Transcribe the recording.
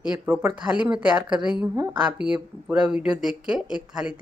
एक प्रॉपर थाली में तैयार कर रही हूँ। आप ये पूरा वीडियो देख के एक थाली।